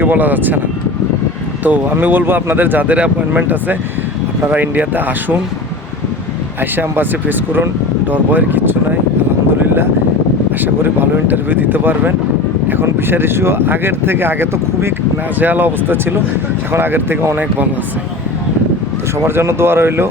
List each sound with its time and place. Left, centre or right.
0.0 s speech: right
1.6 s speech: right
6.6 s speech: right
10.6 s speech: right
15.4 s speech: right
19.2 s speech: right